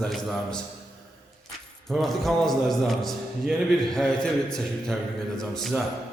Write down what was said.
İzləyicilərimiz. Hörmətli kanal izləyicilərimiz, yeni bir həyət evi çəkib təqdim edəcəm sizə.